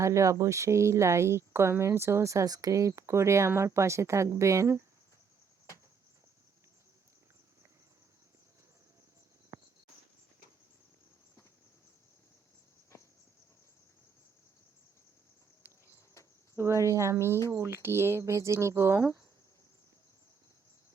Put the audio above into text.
তাহলে অবশ্যই like, comments ও subscribe করে আমার পাশে থাকবেন। এবারে আমি উল্টিয়ে ভেজে নিব।